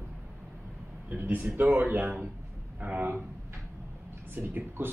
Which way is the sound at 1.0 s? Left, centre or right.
Right.